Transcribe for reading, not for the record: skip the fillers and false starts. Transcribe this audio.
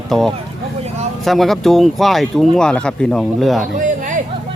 ตอก ซ้ำกันกับจูงควายจูงงัวแหละครับ พี่น้องเรือนี่